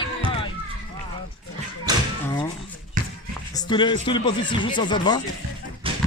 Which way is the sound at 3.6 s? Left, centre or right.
Centre.